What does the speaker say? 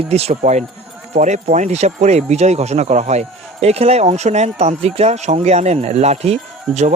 নির্দিষ্ট পয়েন্ট। পরে পয়েন্ট হিসাব করে বিজয়ী ঘোষণা করা হয়। এই খেলায় অংশ নেন তান্ত্রিকরা, সঙ্গে আনেন লাঠি।